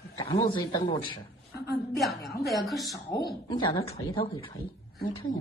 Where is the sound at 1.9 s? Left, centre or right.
Centre.